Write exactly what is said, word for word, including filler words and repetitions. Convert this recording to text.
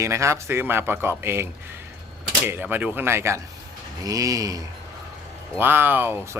นะครับ ซื้อมาประกอบเอง โอเค เดี๋ยวมาดูข้างในกัน นี่ ว้าว